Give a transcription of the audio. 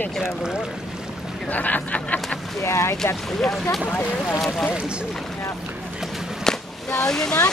Can't get out of the water. Yeah, I got the problem. Yeah. No, you're not.